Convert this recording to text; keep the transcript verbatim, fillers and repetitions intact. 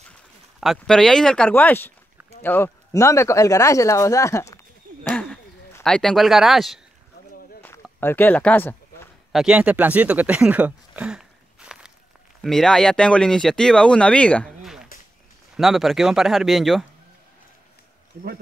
Ah, pero ya hice el car wash. Oh, no, hombre, el garage, la o sea. Ahí tengo el garage. ¿El qué? La casa. Aquí en este plancito que tengo. Mira, ya tengo la iniciativa, una viga. No, hombre, pero aquí voy a emparejar bien yo.